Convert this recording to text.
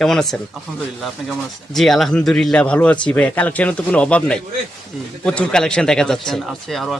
কেমন আছেন? আলহামদুলিল্লাহ, আপনি কেমন আছেন? জি আলহামদুলিল্লাহ ভালো আছি ভাইয়া। কালেকশনের তো কোনো অভাব নাই, প্রচুর কালেকশন দেখা যাচ্ছে। আছে, আরো।